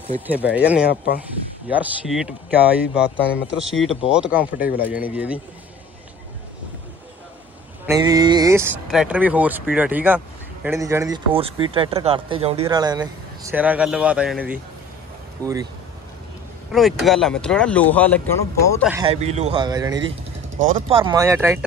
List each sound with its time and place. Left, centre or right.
0.3 s speech: centre
1.7 s speech: centre
7.8 s speech: centre
16.7 s speech: centre
18.9 s speech: centre
19.1 s speech: right
20.5 s speech: right
21.0 s speech: centre